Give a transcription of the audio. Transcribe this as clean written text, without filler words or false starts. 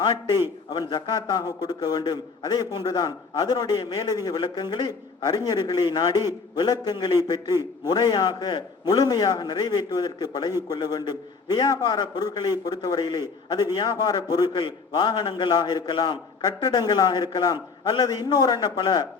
ஆட்டை அவன் ஜக்காத்தாக கொடுக்க வேண்டும். அதே போன்றுதான் அதனுடைய மேலதிக விளக்கங்களை அறிஞர்களை நாடி விளக்கங்களை பெற்று முறையாக முழுமையாக நிறைவேற்றுவதற்கு பழகிக் கொள்ள வேண்டும். வியாபார பொருட்களை பொறுத்தவரையிலே அது வியாபார பொருட்கள் வாகனங்களாக இருக்கலாம், கட்டடங்களாக இருக்கலாம், அல்லது இன்னொரு பல.